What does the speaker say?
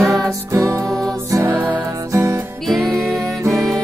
Las cosas vienen.